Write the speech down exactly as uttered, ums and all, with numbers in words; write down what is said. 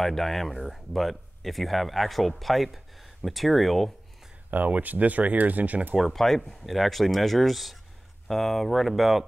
Diameter. But if you have actual pipe material, uh, which this right here is inch and a quarter pipe, it actually measures uh, right about